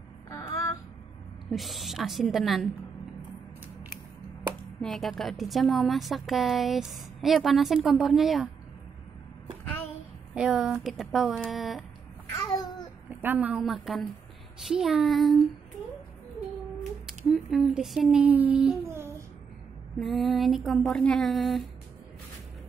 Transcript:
Ush, asin tenan. Nih kakak Odija mau masak guys. Ayo panasin kompornya ya. Ayo kita bawa. Kakak mau makan siang. Di sini. Nah, ini kompornya.